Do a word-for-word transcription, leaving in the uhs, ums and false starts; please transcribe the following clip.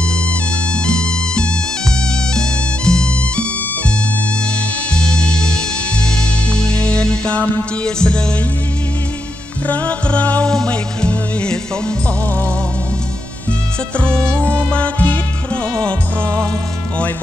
เวรกรรมเจียเสย รักเราไม่เคยสมปอง ศัตรูมาคิดครอบครองคอย